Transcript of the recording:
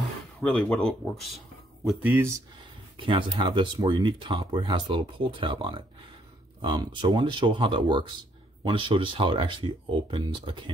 Really, what it works with these cans that have this more unique top where it has a little pull tab on it. So I wanted to show how that works. I want to show just how it actually opens a can.